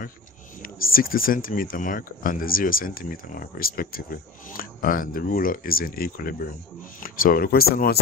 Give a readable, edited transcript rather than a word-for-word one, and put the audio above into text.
60 centimeter mark, and the 0 centimeter mark respectively, and the ruler is in equilibrium. So the question wants